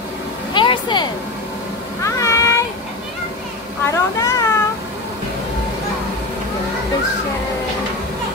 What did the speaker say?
Harrison! Hi! I don't know. Fishes.